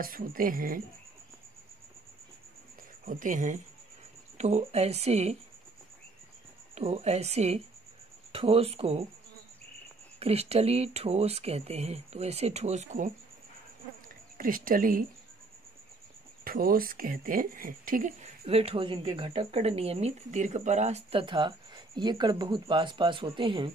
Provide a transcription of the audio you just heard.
होते हैं तो ऐसे ठोस को क्रिस्टली ठोस कहते हैं। तो ऐसे ठोस को क्रिस्टली ठोस कहते हैं। ठीक है, वे ठोस जिनके घटक कण नियमित दीर्घपरास तथा ये कण बहुत पास पास होते हैं।